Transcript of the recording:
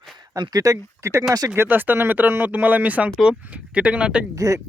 आणि कीटकनाशक घेत असताना मित्रांनो, तुम्हाला मी सांगतो, कीटकनाशक.